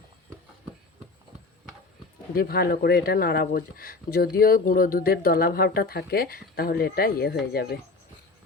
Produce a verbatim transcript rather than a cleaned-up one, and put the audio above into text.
দিয়ে ভালো করে এটা নাড়াবো। যদিও গুঁড়ো দুধের দলা ভাবটা থাকে, তাহলে এটা ইয়ে হয়ে যাবে।